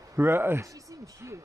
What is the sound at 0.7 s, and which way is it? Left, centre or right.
Speech, right.